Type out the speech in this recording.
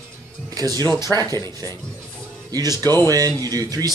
Because you don't track anything. You just go in, you do 3